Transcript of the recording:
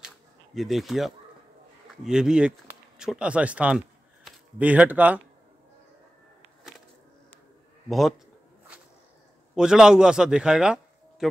ये देखिए आप, ये भी एक छोटा सा स्थान बेहट का बहुत उजड़ा हुआ सा दिखाएगा।